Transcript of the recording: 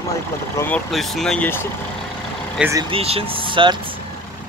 Ayıkladık. Römorkla üstünden geçtik. Ezildiği için sert.